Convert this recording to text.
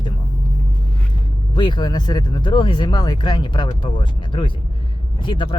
Їдемо. Виїхали на середину дороги, займали крайнє праве положення. Друзі, згідно правил.